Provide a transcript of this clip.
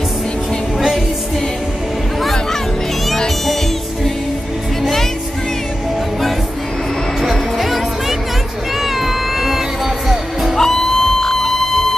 Can't waste it. Like pastry, and they scream the worst thing. Taylor Swift is.